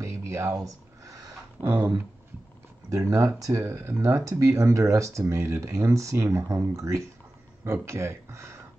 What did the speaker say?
Baby owls. They're not to be underestimated and seem hungry. Okay.